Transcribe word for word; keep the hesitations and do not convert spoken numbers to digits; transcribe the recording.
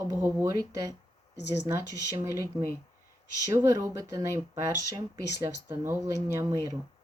Обговорюйте зі значущими людьми, що ви робите найпершим після встановлення миру.